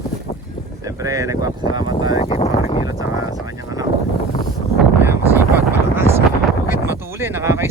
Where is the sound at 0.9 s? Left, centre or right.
Centre.